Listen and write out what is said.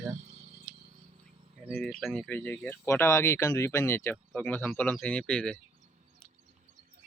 એની એટલા નીકળી જાય ઘેર. કોટા વાગી એકન જોઈ પણ નીચે પગમાં સંપલમ થઈ નીકળી જાય.